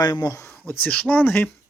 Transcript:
Маємо оці шланги.